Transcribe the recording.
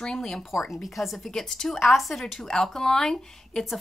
Extremely important, because if it gets too acid or too alkaline, it's a